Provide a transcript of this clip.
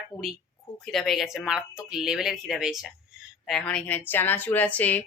20, খুব খিদা পেয়ে গেছে, মারাত্মক লেভেলের খিদা পেয়েছে। তাই এখন এখানে চানাচুর আছে।